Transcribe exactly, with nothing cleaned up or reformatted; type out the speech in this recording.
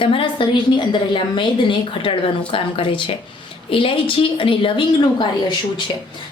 તમારા શરીરની અંદર રહેલા મેદને ઘટાડવાનું કામ કરે છે. ઇલાયચી અને લવિંગનું કાર્ય શું છે?